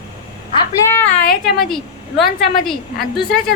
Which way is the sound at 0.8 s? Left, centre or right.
Centre.